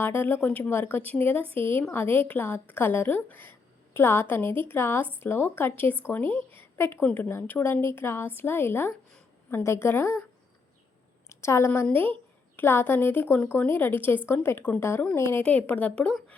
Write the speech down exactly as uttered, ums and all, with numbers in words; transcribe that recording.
బార్డర్లో కొంచెం వర్క్ వచ్చింది కదా, సేమ్ అదే cloth colour cloth అనేది క్రాస్లో కట్ చేసుకొని పెట్టుకుంటున్నాను. చూడండి, క్రాస్లో ఇలా మన దగ్గర చాలామంది క్లాత్ అనేది కొనుక్కొని రెడీ చేసుకొని పెట్టుకుంటారు. నేనైతే ఎప్పటికప్పుడు.